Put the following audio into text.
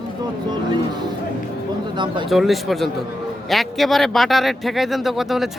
40 পর্যন্ত দাম পাই। 40 পর্যন্ত। একেবারে বাটারের ঠেকাই দেন তো, কত হলে?